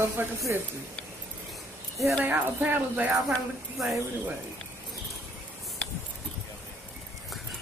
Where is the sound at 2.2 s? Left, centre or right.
Right.